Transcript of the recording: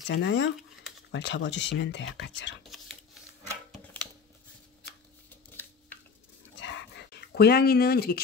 있잖아요. 이걸 접어주시면 돼요. 아까처럼. 자, 고양이는 이렇게.